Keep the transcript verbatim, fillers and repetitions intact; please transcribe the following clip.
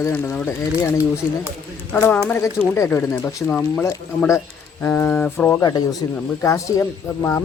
അതുകൊണ്ട് നമ്മുടെ ഏരിയയാണ് യൂസ് ചെയ്യുന്നത്. നമ്മുടെ മാമനൊക്കെ ചൂണ്ടയായിട്ട് ഇടുന്നത്. പക്ഷെ നമ്മൾ നമ്മുടെ ഫ്രോഗായിട്ട് യൂസ് ചെയ്യുന്നത്. നമുക്ക് കാസ്റ്റ് ചെയ്യാൻ മാമൻ.